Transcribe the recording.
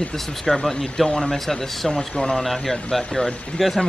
Hit the subscribe button. You don't want to miss out. There's so much going on out here at the backyard. If you guys haven't